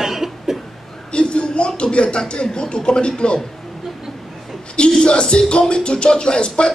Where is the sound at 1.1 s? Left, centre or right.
Left.